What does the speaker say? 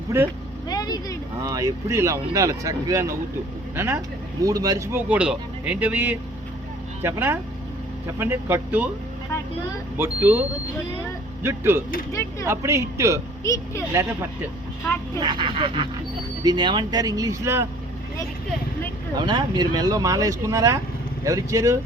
ఇప్పుడు Very good. ఎప్పుడు ఇలా ఉండాలి, చక్కగా నవ్వుతూ. నానా మూడు మర్చిపోకూడదు. ఏంటవి చెప్పనా? చెప్పండి. కట్టు, బొట్టు, జుట్టు. అప్పుడే హిట్టు, లేదా పట్టు. దీన్ని ఏమంటారు ఇంగ్లీష్లో? అవునా? మీరు మెల్లో మాల వేసుకున్నారా? ఎవరిచ్చారు?